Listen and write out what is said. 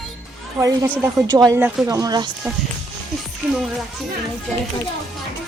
ঘরের কাছে দেখো জল, দেখো কেমন রাস্তা, কি নোংরা লাগছে জলে।